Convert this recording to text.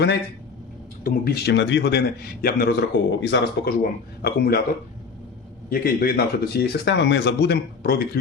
Свинець, тому більш ніж на 2 години я б не розраховував. І зараз покажу вам акумулятор, який, доєднавши до цієї системи, ми забудемо про відключення.